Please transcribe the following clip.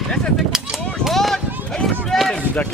10 sekund, už! Hoď!